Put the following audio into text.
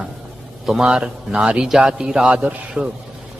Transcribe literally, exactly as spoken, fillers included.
তোমার নারী জাতির আদর্শ।